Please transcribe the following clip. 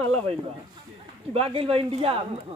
हल्ला भइल बा कि भाग गइल बा इंडिया।